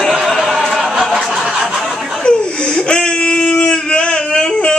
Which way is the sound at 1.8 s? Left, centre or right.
Centre.